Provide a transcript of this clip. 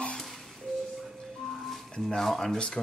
And now I'm just going